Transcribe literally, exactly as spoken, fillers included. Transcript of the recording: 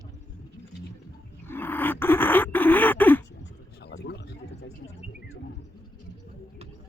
সাংঘাতিক কালার।